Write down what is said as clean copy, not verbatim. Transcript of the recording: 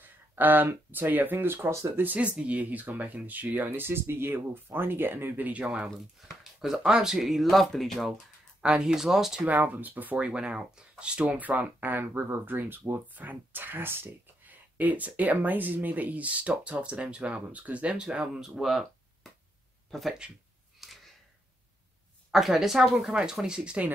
So yeah, fingers crossed that this is the year he's gone back in the studio, and this is the year we'll finally get a new Billy Joel album. Because I absolutely love Billy Joel, and his last two albums before he went out, Stormfront and River of Dreams, were fantastic. It amazes me that he's stopped after them two albums, because them two albums were perfection. Okay, this album came out in 2016.